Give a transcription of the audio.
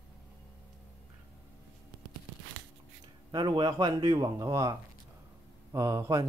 那如果要换滤网的话，换。